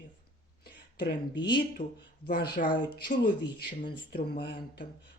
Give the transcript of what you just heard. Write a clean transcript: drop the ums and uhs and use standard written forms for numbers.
Трембіту вважають чоловічим інструментом.